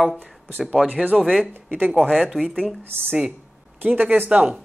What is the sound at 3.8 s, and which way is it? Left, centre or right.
Speech, right.